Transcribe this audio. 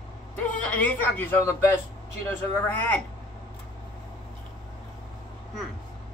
These are actually some of the best Cheetos I've ever had.